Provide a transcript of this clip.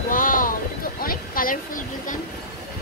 Wow, এটা তো অনেক কালারফুল ডিজাইন।